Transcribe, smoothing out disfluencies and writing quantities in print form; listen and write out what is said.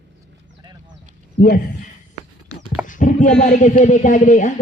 S, ತೃತೀಯ ಬಾರಿಗೆ ಸೇರಬೇಕಾಗಿದೆ. ಅಂಕ.